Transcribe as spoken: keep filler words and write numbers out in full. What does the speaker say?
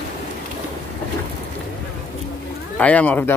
Ayan mga K F W.